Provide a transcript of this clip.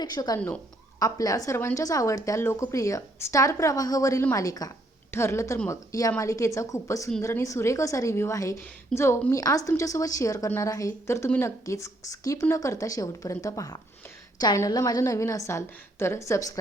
प्रेक्षकांनो, आपल्या सर्वांच्याच आवडत्या लोकप्रिय स्टार प्रवाहावरील मालिका ठरलं तर मग या मालिकेचा खूपच सुंदर आणि सुरेख असा रिव्ह्यू आहे, जो मी आज तुमच्यासोबत शेअर करणार आहे. तर तुम्ही नक्कीच स्किप न करता शेवटपर्यंत पहा. चॅनलला माझ्या नवीन असाल तर सबस्क्राईब.